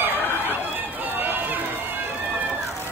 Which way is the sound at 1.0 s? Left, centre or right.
Right.